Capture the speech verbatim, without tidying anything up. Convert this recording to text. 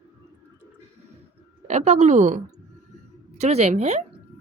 এ পাগলু, চলে যাই। হ্যাঁ।